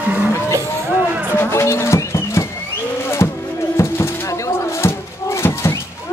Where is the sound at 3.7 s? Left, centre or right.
Left.